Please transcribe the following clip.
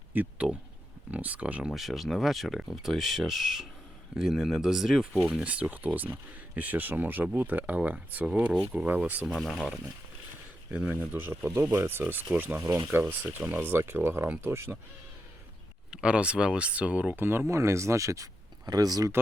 І то, ну скажімо, ще ж не вечір, тобто ще ж він і не дозрів повністю, хто зна, і ще що може бути, але цього року Велес у мене гарний. Він мені дуже подобається. Ось кожна гронка висить у нас за кілограм точно. А раз Велес цього року нормальний, значить, результат.